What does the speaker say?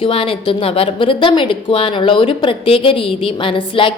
ക്കുവാനെത്തുന്നവർ വ്രതമെടുക്കുവാനുള്ള ഒരു പ്രത്യേക രീതി മനസ്സിലാക്കി.